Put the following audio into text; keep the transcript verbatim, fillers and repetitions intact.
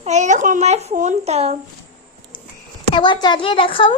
এই দেখো আমার ফোনটা, একবার চালিয়ে দেখাবো।